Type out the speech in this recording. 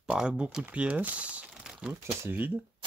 Pas beaucoup de pièces. Ça c'est vide.